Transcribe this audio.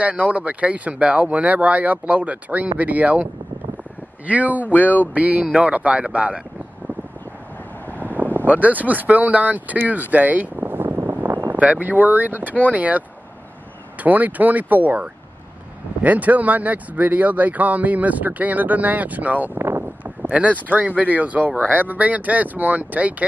That notification bell whenever I upload a train video, you will be notified about it. But this was filmed on Tuesday, February the 20th, 2024. Until my next video, they call me Mr. Canada National. And this train video is over. Have a fantastic one. Take care.